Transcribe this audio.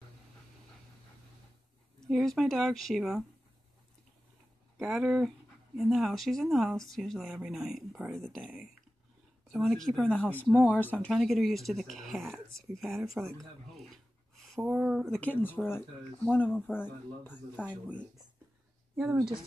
Here's my dog, Shiva. Got her in the house. She's in the house usually every night and part of the day. But I want to keep her in the house more, so I'm trying to get her used to the cats. We've had her for like four, the kittens for like, one of them for like 5 weeks. The other one just